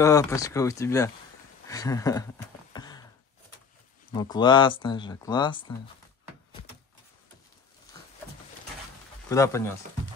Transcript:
Шапочка у тебя. Ну классная же, классная. Куда понес?